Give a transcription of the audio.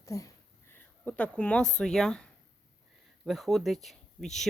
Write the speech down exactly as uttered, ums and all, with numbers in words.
Отаку масу я, виходить, відщипаю.